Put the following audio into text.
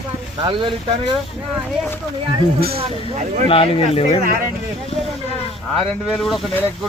4000 ఇస్తాను కదా. 4000 లేవు. ఆ 2000 కూడా ఒక నెలకి.